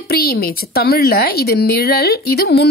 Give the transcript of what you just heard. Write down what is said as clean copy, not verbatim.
Pre image தமிழ்ல இது நிழல், இது முன்.